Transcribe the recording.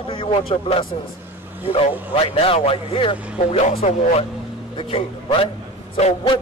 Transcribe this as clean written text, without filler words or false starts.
Do you want your blessings, you know, right now while you're here, but we also want the kingdom, right? So what